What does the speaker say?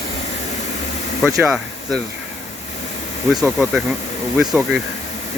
Хоча це ж високих.